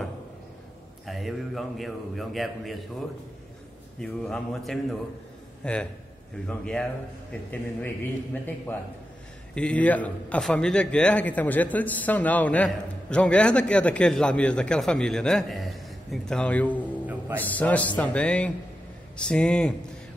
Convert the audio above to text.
Aí o João Guerra começou e o Ramon terminou. É. O João Guerra, ele terminou a igreja em 54. E a família Guerra, que em Itamogi é tradicional, né? É. O João Guerra é daquele lá mesmo, daquela família, né? É. Então, o Sanches também. Sim.